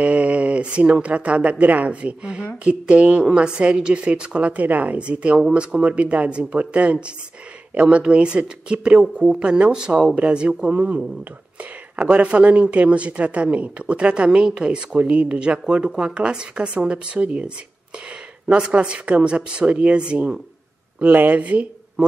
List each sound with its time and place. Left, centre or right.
0.0 s speech: right
12.0 s speech: right
18.5 s speech: centre
21.0 s speech: right